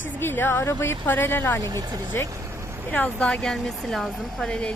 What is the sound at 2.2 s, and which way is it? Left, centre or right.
Vehicle, right.